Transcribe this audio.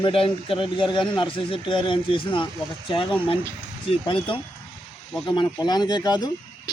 వెంకటరెడ్డి గారు కానీ నరసింహశెట్టి గారు కానీ చేసిన ఒక త్యాగం మంచి ఫలితం ఒక మన కులానికే కాదు.